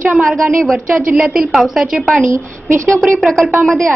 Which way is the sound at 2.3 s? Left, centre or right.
Right.